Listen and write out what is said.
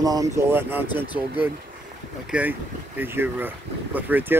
Arms, all that nonsense, all good. Okay, here's your left rear tail.